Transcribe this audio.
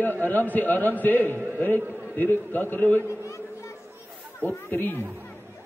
आराम से, आराम से, एक धीरे, क्या कर रहे हो? ओ तेरी।